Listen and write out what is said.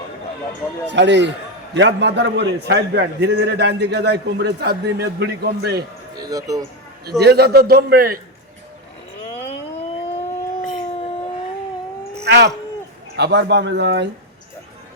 ছাড়ি, দুই হাত মাথার উপরে, সাইড ব্যান্ড, ধীরে ধীরে ডান দিকে যায়, কোমরে চাপ দিয়ে মেদ ভুঁড়ি কমবে, যে যত দমবে। আপ, আবার বামে যায়।